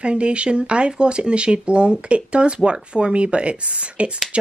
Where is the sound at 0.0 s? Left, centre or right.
Right.